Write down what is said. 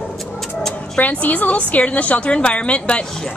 Francie is a little scared in the shelter environment, but